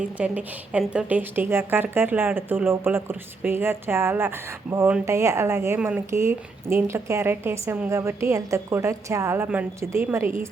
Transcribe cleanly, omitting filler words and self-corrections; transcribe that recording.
ఎంతో టేస్టీగా కరకరలాడుతూ లోపల క్రిస్పీగా చాలా బాగుంటాయి. అలాగే మనకి దీంట్లో క్యారెట్ వేసాం కాబట్టి హెల్త్ కూడా చాలా మంచిది. మరి ఈ.